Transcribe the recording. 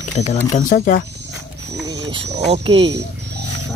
Kita jalankan saja. Wis, oke.